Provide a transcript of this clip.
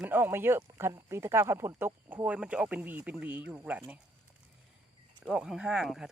มันออกมาเยอะคันปีตะเก้าคันฝนตกโคยมันจะออกเป็นหวีเป็นหวีอยู่ลูกหลานนี่ ออกห่างๆค่ะ